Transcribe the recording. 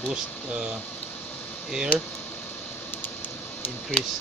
Boost air, increase.